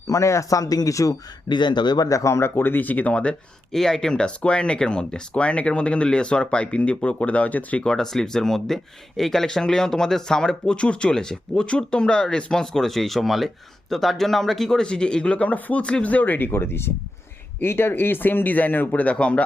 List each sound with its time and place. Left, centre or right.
0.1 s speech: left
2.1 s speech: left
2.6 s speech: left
3.1 s speech: left
3.7 s speech: centre; by 7.9 s left
7.9 s speech: centre; by 16.5 s left
16.5 s speech: left